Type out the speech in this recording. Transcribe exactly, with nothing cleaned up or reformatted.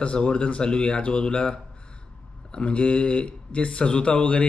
संवर्धन चालू आहे आजूबाजूला, म्हणजे जे सजोता वगैरे.